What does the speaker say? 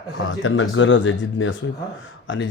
हां, त्यांना गरज आहे, जिज्ञासू आणि.